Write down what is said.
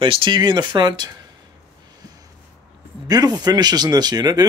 Nice TV in the front. Beautiful finishes in this unit. It